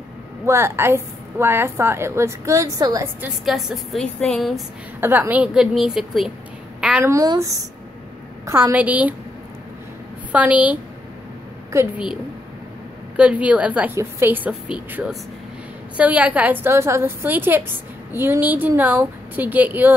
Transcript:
Why I thought it was good. So let's discuss the three things about making good Musical.ly. Animals, comedy, funny, good view. Good view of like your facial features. So yeah, guys, those are the three tips you need to know to get your